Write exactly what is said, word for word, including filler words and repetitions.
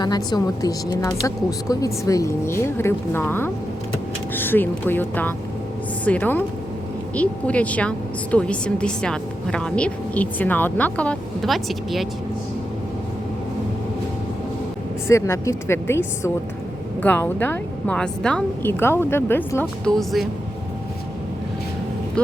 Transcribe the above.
На цьому тижні на закуску від Свелінії грибна з шинкою та сиром і куряча сто вісімдесят грамів і ціна однакова двадцять п'ять. Сир напівтвердий сот, гауда, маасдам і гауда без лактози.